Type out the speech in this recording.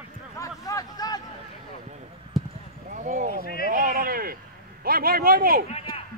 Bravo, Rale! Ajmo, ajmo, ajmo!